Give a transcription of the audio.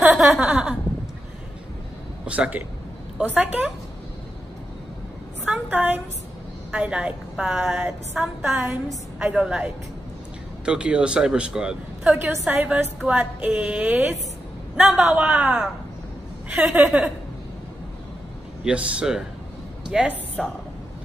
Osake. Osake? Sometimes I like, but sometimes I don't like. Tokyo Cyber Squad. Tokyo Cyber Squad is number one. Yes, sir. Yes, sir.